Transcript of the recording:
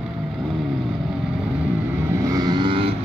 (no speech)